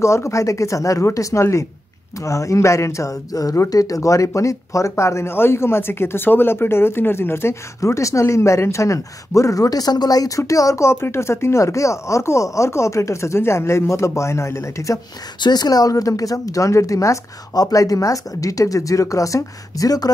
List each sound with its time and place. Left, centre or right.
0.0 s speech: left
15.4 s a woman's voice: left